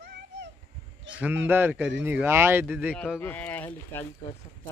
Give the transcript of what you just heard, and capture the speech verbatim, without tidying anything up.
सुंदर करी नी आए दे देखो।